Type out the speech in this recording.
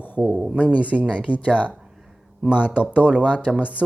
โห ไม่มีสิ่งไหนที่จะมาตอบโต้หรือว่าจะมาสู้